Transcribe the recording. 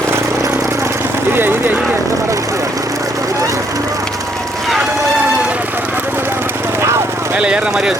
இரியா இரியா இரியா, இந்த மாதிரி மேலே ஏறுற மாதிரியே.